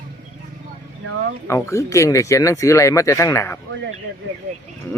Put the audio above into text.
น้อง เอาคือเก่งเดี๋ยวเขียนหนังสืออะไรมาแต่ทั้งหนา โอ้เลิศเลิศเลิศเลิศ